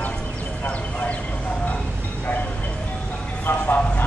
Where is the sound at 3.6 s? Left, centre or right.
Left.